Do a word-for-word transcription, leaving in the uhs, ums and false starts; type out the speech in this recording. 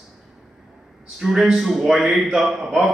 Students who violate the above